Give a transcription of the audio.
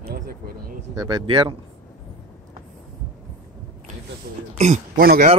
Se perdieron. Bueno, quedaron.